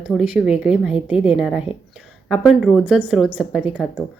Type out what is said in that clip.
थोडीशी वेगळी माहिती देणार आहे. आपण रोजच रोज चपाती खातो.